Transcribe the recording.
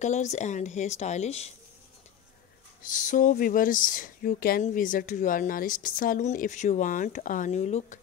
Colors and hair stylish. So viewers, you can visit your nearest salon if you want a new look.